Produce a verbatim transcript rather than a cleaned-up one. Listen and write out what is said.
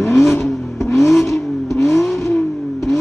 (no speech)